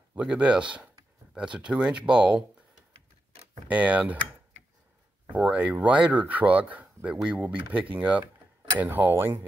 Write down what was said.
Look at this. That's a 2-inch ball. And for a Ryder truck that we will be picking up and hauling.